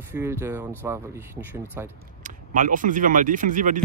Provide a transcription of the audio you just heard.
Gefühlt und es war wirklich eine schöne Zeit. Mal offensiver, mal defensiver.